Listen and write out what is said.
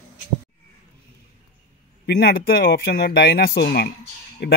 പിന്നെ അടുത്ത ഓപ്ഷൻ ഡൈനാസോം എന്നാണ്.